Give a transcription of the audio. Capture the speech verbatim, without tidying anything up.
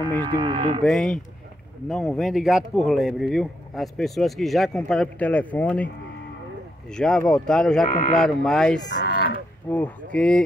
Homens do, do bem não vende gato por lebre, viu? As pessoas que já compraram por telefone já voltaram, já compraram mais, porque